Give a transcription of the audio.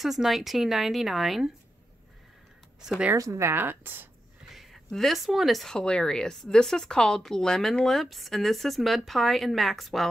This is $19.99. So there's that. This one is hilarious. This is called Lemon Lips, and this is Mudpie and Maxwell.